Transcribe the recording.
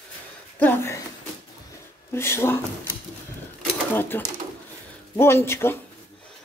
Так, пришла в хату. Бонечка.